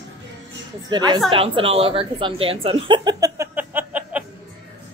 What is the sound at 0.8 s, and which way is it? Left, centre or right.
A woman's voice, centre.